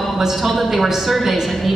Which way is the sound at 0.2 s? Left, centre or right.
Centre.